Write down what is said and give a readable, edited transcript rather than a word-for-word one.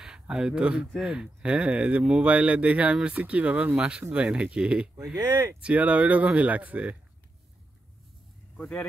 আমি তো হ্যাঁ, এই যে মোবাইলে দেখে আমি বলছি কি ব্যাপার মাসুদ ভাই নাকি, চেহারা ওই রকমই লাগছে।